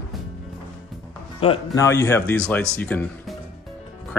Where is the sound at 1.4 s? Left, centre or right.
Left.